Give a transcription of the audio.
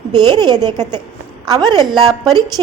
ಬೇರೆಯದೇ ಕತೆ. ಅವರೆಲ್ಲ ಪರೀಕ್ಷೆ.